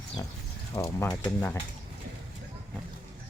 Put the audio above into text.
ออกมาจำหน่าย